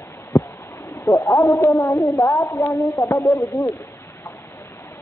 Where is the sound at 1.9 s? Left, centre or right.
Left.